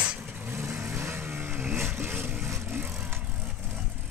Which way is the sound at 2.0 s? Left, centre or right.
Right.